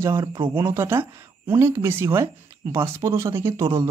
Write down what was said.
যাওয়ার প্রবণতাটা অনেক বেশি হয় বাষ্পদশা থেকে তরল।